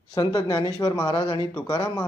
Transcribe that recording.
संत ज्ञानेश्वर महाराज आणि तुकाराम.